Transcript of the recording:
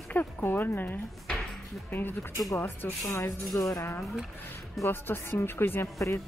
Que a cor, né? Depende do que tu gosta. Eu sou mais do dourado. Gosto assim de coisinha preta.